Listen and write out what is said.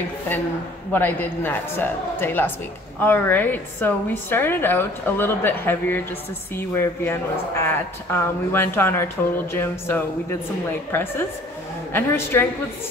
And what I did in that day last week. All right, so we started out a little bit heavier just to see where Vianne was at. We went on our total gym, so we did some leg presses, and her strength was